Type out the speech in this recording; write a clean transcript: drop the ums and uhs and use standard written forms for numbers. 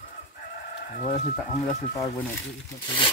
Wala si tag na.